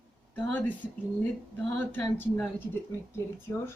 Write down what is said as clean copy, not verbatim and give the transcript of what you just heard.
Daha disiplinli, daha temkinli hareket etmek gerekiyor.